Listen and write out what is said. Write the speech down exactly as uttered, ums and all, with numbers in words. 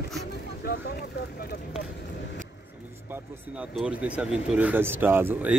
Somos os patrocinadores desse aventureiro das estradas.